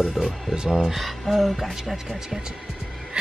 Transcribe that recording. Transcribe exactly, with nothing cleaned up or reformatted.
Though. It's on. Oh, gotcha, gotcha, gotcha, gotcha.